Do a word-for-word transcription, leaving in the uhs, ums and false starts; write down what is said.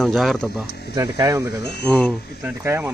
జాగ్రత్త అబ్బా. ఇట్లాంటి కాయ ఉంది కదా, ఉమ్. ఇట్లాంటి కాయ మనం.